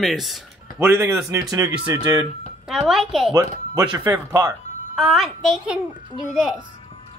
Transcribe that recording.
What do you think of this new Tanooki suit, dude? I like it. What's your favorite part? They can do this.